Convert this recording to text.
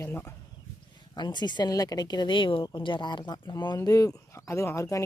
தான். அன்சீசனில் கிடைக்கிறதே கொஞ்சம் ரேர் தான். நம்ம வந்து அதுவும் ஆர்கானிக்.